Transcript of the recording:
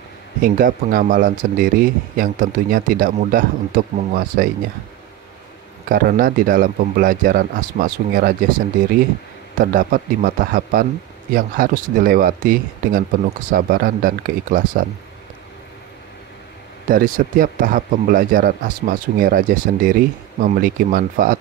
Hingga pengamalan sendiri yang tentunya tidak mudah untuk menguasainya. Karena di dalam pembelajaran Asma Sungai Rajeh sendiri terdapat 5 tahapan yang harus dilewati dengan penuh kesabaran dan keikhlasan. Dari setiap tahap pembelajaran Asma Sungai Rajeh sendiri memiliki manfaat.